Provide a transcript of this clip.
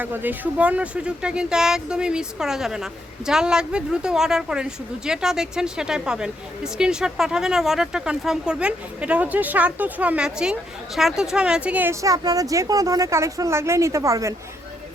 এই সুবর্ণ সুযোগটা কিন্তু একদমই মিস করা যাবে না। যার লাগবে দ্রুত অর্ডার করেন, শুধু যেটা দেখছেন সেটাই পাবেন। স্ক্রিনশট পাঠাবেন আর অর্ডারটা কনফার্ম করবেন। এটা হচ্ছে সার্থ ছোঁয়া ম্যাচিং। সার্থ ছোঁয়া ম্যাচিংয়ে এসে আপনারা যে কোনো ধরনের কালেকশন লাগলে নিতে পারবেন।